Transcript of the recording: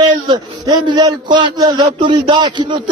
Tem misericórdia das autoridades que não